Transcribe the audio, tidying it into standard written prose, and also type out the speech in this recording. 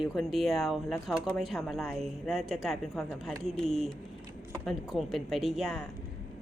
อยู่คนเดียว แล้วเขาก็ไม่ทำอะไร และจะกลายเป็นความสัมพันธ์ที่ดี มันคงเป็นไปได้ยาก